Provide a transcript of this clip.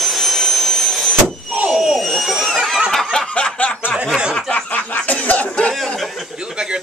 Oh! You look like you're